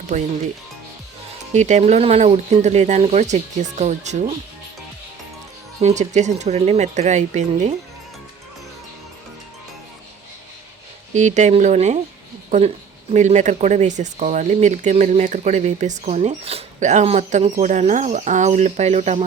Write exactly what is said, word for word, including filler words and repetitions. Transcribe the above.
పోయింది. ఈ టైంలో మనం ఉడికిందో లేదా అని కూడా చెక్ చేసుకోవచ్చు. నేను చెక్ చేసాను చూడండి, మెత్తగా అయిపోయింది. ఈ టైంలోనే కొన్ మిల్ మేకర్ కూడా వేసేసుకోవాలి. Milk meal maker కూడా వేపేసుకొని ఆ మొత్తం కూడా ఆ ఉల్లిపాయలు, టమాటా.